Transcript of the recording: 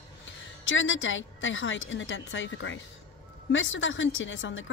During the day, they hide in the dense overgrowth. Most of their hunting is on the